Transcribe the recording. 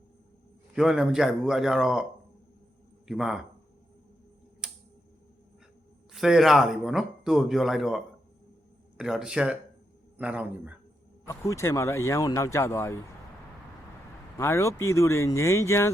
ပြောရင်လည်းမကြိုက်ဘူး။အဲကြတော့ဒီမှာဆဲထားလေပေါ့နော်သူ့ကိုပြောလိုက်တော့အဲ့တော့တစ်ချက်နားထောင်ကြည့်မယ်။ အခုချိန်မှာတော့အရမ်းကိုနောက်ကျသွားပြီ။ငါတို့ပြည်သူတွေငြိမ်းချမ်း။